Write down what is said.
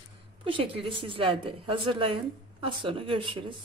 Bu şekilde sizler de hazırlayın. Az sonra görüşürüz.